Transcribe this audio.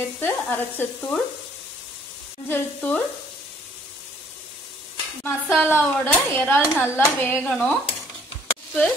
சேர்த்து அரைச்ச தூள், மஞ்சள் தூள், மசாலாவோட இறால் நல்லா வேகணும். உப்பு.